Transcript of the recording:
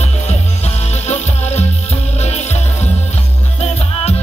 Se va a encontrar su regreso, se va.